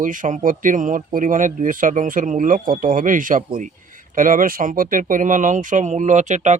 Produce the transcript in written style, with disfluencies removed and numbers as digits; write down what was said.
ওই সম্পত্তির মোট পরিমাণের 2/7 অংশের মূল্য কত হবে হিসাব করি। তাহলে হবে সম্পত্তির পরিমাণ অংশ মূল্য হচ্ছে টাকা।